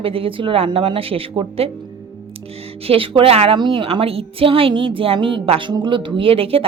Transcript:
বেজে গেছিলো রান্নাবান্না শেষ করতে। শেষ করে আর আমার ইচ্ছে হয়নি যে আমি বাসনগুলো ধুয়ে রেখে।